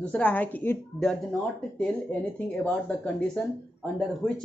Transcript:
दूसरा है कि it does not tell anything about the condition under which।